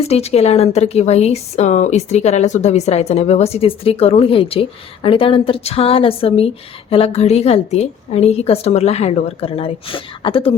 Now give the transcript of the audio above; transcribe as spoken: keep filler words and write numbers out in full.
Stitch केल्यानंतर केव्हाही इस्त्री करायला सुद्धा विसरायचं नाही. व्यवस्थित इस्त्री करून घ्यायची आणि त्यानंतर छान असं मी ह्याला घडी घालते आणि ही कस्टमरला हँडओव्हर करणार आहे. आता तुम्ही.